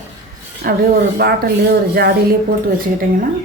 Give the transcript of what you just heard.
அப்படியே ஒரு பாட்டில்லையோ ஒரு ஜாடியிலையோ போட்டு வச்சுக்கிட்டிங்கன்னா.